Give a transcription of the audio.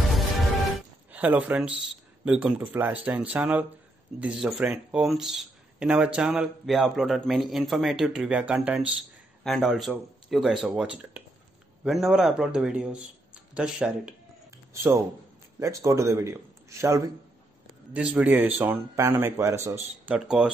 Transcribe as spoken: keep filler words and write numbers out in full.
Hello friends, welcome to Flash Time channel. This is your friend Holmes. In our channel, we have uploaded many informative trivia contents and also you guys have watched it. Whenever I upload the videos, just share it. So let's go to the video, shall we? This video is on pandemic viruses that cause